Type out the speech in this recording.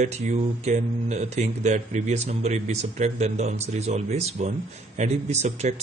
You can think that previous number, if we subtract, then the answer is always 1, and if we subtract